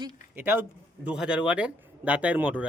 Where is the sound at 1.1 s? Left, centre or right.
Centre.